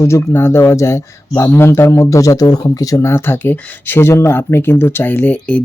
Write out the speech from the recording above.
সুযোগ না দেওয়া যায় বা মনটার মধ্যে যাতে ওরকম কিছু না থাকে, সেজন্য আপনি কিন্তু চাইলে এই।